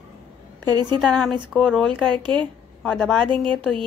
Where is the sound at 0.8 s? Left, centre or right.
Centre.